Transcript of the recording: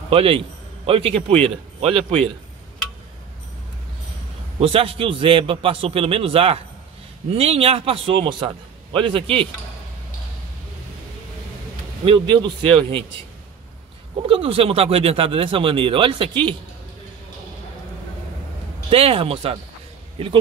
Olha aí. Olha o que que é poeira. Olha a poeira. Você acha que o Zeba passou pelo menos ar? Nem ar passou, moçada. Olha isso aqui. Meu Deus do céu, gente. Como que eu consigo montar a correia dentada dessa maneira? Olha isso aqui. Terra, moçada. Ele colocou